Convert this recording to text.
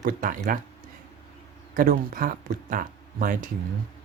ปุตตะอีกละ กดุมภปุตตะหมายถึง